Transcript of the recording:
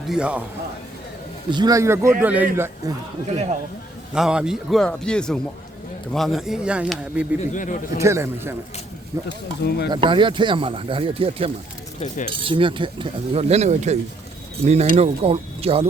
ဒီအောင်ယူလိုက်ယူလိုက်ကိုယ့်အတွက်လည်းယူလိုက်โอเคလာပါပြီအခုကတော့အပြည့်စုံပေါ့တဘာပြန်အေးရရရပေးပေးပေးထည့်လိုက်မယ်ရှက်မယ် ဒါတွေကထည့်ရမှာလားဒါတွေကထည့်ထည့်မှာ ထည့်ထည့် ရှင်မြတ်ထည့်ထည့်လက်နဲ့ပဲထည့်ပြီးနေနိုင်တော့ကောက်ကြာလို့။